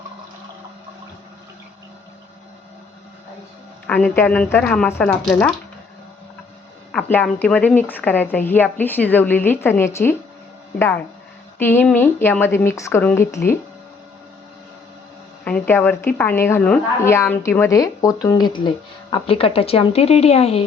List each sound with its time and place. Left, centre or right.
3.8 s speech: centre
6.9 s a woman's voice: centre
15.4 s a woman's voice: centre; by 20.7 s left